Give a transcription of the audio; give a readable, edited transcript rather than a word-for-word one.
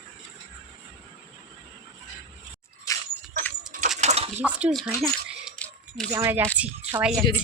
Views টুজ হয় না। এই যে আমরা যাচ্ছি, সবাই যাচ্ছি।